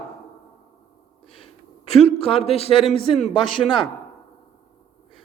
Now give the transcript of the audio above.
Türk kardeşlerimizin başına.